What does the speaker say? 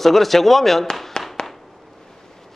그래서 제곱하면.